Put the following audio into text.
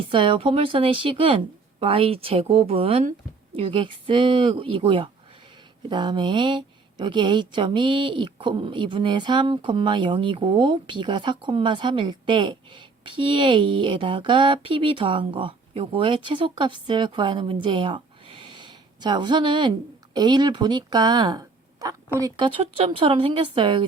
있어요. 포물선의 식은 y제곱은 6x이고요. 그 다음에 여기 A점이 2분의 3, 0이고 B가 4,3일 때 PA에다가 PB 더한 거 요거의 최소값을 구하는 문제예요. 자, 우선은 A를 보니까 딱 보니까 초점처럼 생겼어요.